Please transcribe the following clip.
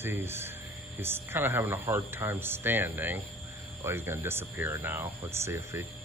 He's kind of having a hard time standing. Oh, he's gonna disappear now. Let's see if he...